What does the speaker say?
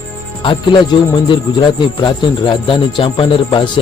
આ કિલ્લા જેવું મંદિર ગુજરાતની પ્રાચીન રાજધાની ચાંપાનેર પાસે.